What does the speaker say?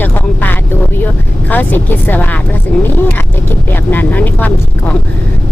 จ้าของปลาตัวอยู่เขาสิคิดสวาดว่าสิ่งนี้อาจจะคิดแบบนั้นเนาะในความคิดของ